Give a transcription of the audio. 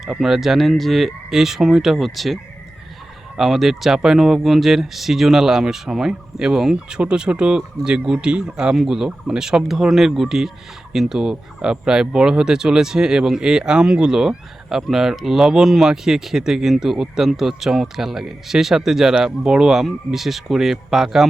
আপনারা জানেন যে এই সময়টা হচ্ছে আমাদের চাঁপাইনবাবগঞ্জের সিজনাল আমের সময় এবং ছোট ছোট যে গুটি আমগুলো, মানে সব ধরনের গুটি কিন্তু প্রায় বড় হতে চলেছে এবং এই আমগুলো আপনার লবণ মাখিয়ে খেতে কিন্তু অত্যন্ত চমৎকার লাগে। সেই সাথে যারা বড় আম, বিশেষ করে পাকা।